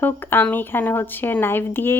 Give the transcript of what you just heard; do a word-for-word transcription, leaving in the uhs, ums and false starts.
হোক, আমি এখানে হচ্ছে নাইফ দিয়ে।